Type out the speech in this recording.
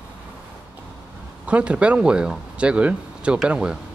커넥터를 빼놓은 거예요. 잭을 빼놓은 거예요.